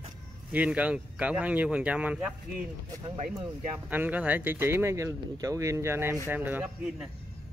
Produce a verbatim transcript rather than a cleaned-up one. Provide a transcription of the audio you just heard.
Gin cỡ, cỡ khoảng nhiêu phần trăm anh? Gấp gin khoảng bảy mươi phần trăm. Anh có thể chỉ chỉ mấy cái chỗ gin cho anh em xem được không? Gấp gin nè.